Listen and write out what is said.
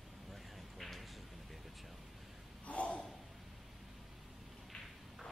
Right hand corner, this is going to be a good shot.